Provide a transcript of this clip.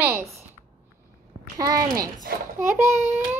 خامس. Bye bye.